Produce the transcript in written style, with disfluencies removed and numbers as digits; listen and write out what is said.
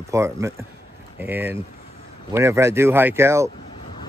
Department. And whenever I do hike out,